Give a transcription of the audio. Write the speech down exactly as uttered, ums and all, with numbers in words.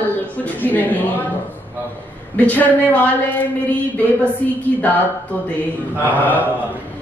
कुछ भी नहीं। बिछड़ने वाले मेरी बेबसी की दाद तो दे।